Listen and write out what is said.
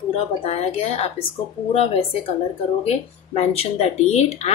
पूरा बताया गया है, आप इसको पूरा वैसे कलर करोगे। Mention the date.